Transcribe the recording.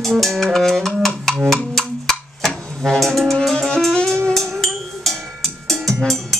(no speech)